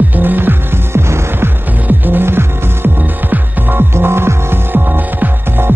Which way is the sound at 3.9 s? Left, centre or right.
Right.